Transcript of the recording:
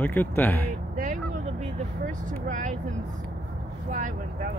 Look at that. They will be the first to rise and fly when Bella.